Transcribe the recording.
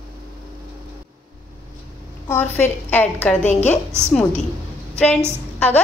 और फिर ऐड कर देंगे स्मूदी। फ्रेंड्स, अगर